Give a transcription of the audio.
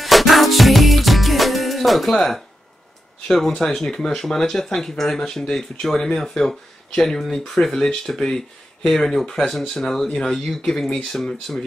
I'll treat you good. So Claire, Sherborne Town's new commercial manager, thank you very much indeed for joining me. I feel genuinely privileged to be here in your presence and you know, you giving me some of